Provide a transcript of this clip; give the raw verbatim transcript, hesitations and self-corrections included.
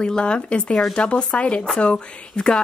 Love is they are double-sided. So you've got